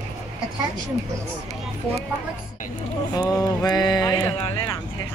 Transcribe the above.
Attention please. For public Oh, 我呢度 where? 個呢纜車。